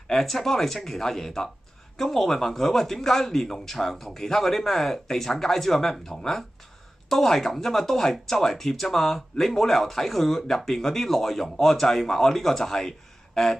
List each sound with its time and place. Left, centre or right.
0.1 s a man's voice: centre